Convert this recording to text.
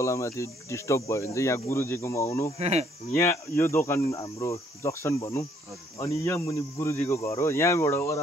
तलमाथि डिस्टर्ब भयो भने चाहिँ यहाँ गुरुजीकोमा आउनु। यहाँ यो दोकान हाम्रो जक्सन भनौँ, अनि यहाँ मुनि गुरुजीको घर हो। यहाँबाट।